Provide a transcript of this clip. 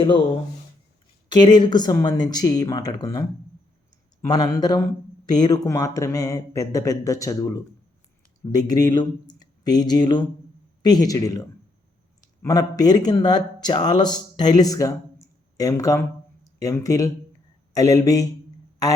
లో కెరీర్కు సంబంధించి మాట్లాడుకుందాం. మనందరం పేరుకు మాత్రమే పెద్ద పెద్ద చదువులు, డిగ్రీలు, పీజీలు, పిహెచ్డీలు. మన పేరు కింద చాలా స్టైలిష్గా MCom, MPhil, LLB.